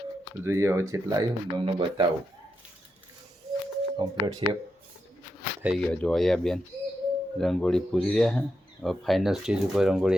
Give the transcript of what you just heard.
તો જોઈએ હવે કેટલા આવ્યું, હું તમને બતાવું. કમ્પ્લીટ શેપ થઈ ગયો. જો અહીંયા બેન રંગોળી પૂરી રહ્યા છે. હવે ફાઇનલ સ્ટેજ ઉપર રંગોળી.